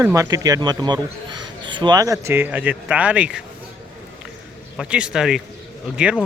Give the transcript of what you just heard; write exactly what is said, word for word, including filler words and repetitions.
Market યાર્ડમાં તમારું સ્વાગત છે. આજે તારીખ પચીસ તારીખ અગિયારમો.